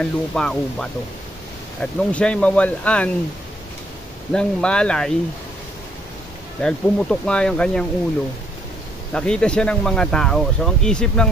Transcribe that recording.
Lupa o bato. At nung siya'y mawalan ng malay, dahil pumutok nga yung kanyang ulo, nakita siya ng mga tao. So ang isip ng